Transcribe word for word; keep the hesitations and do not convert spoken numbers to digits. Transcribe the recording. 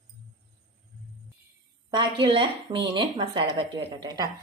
ബാക്കിയുള്ള മീന് മസാല പറ്റി വെക്കട്ടെ കേട്ടോ.